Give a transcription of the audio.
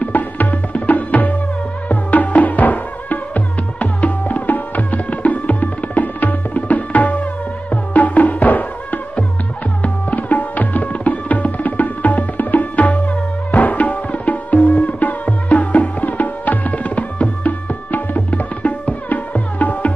(no speech)